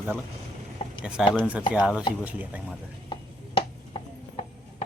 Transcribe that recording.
झालं. त्या सायलेन्सरची आळशी बसली आता माझं.